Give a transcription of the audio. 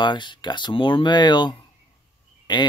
Got some more mail.